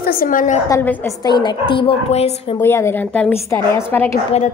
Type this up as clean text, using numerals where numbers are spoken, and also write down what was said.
Esta semana tal vez esté inactivo, pues me voy a adelantar mis tareas para que pueda.